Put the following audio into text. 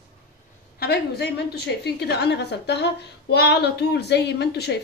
حبايبي وزي ما أنتم شايفين كده أنا غسلتها، وعلى طول زي ما أنتم شايفين.